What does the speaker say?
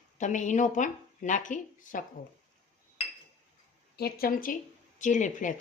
તમે ઈનો પણ નાખી શકો. 1 ચમચી ચીલી ફ્લેક્સ.